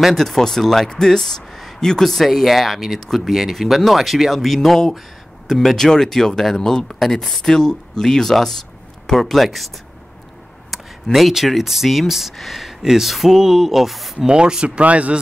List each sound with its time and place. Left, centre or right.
0.1 s speech: centre
10.7 s speech: centre
14.1 s speech: centre